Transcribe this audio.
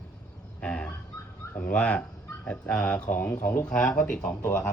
สมมติว่า ของลูกค้าเขาติด 2 ตัวครับ